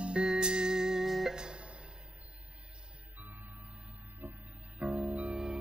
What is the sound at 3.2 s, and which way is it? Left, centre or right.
Music, right.